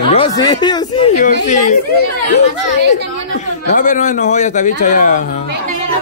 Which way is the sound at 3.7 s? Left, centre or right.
Left.